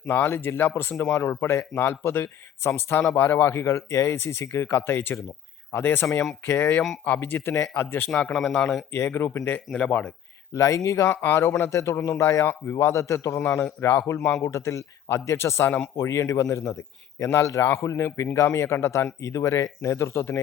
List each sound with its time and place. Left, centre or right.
0.1 s speech: left
8.2 s speech: centre
9.0 s speech: left
9.7 s speech: centre
10.5 s speech: left
13.4 s speech: left
14.1 s speech: left